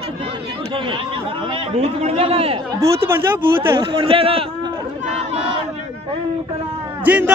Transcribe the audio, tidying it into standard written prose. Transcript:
भूत बन जाएगा, भूत बन जाओ, भूत बन जाएगा। जिंदा।